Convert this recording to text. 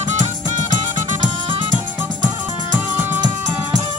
(no speech)